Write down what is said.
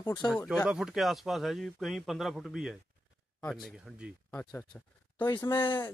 Foot से 14 foot के आसपास है जी, कहीं 15 फुट भी है। अच्छा। हाँ जी। अच्छा अच्छा, तो इसमें।